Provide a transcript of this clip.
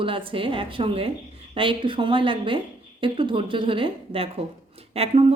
আছে একসঙ্গে, তাই একটু সময় লাগবে, একটু ধৈর্য ধরে দেখো। 1 নম্বর।